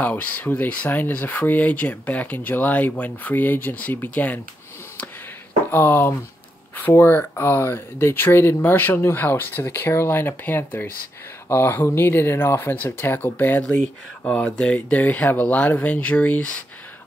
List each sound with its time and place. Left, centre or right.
0.0 s speech: centre
5.7 s speech: left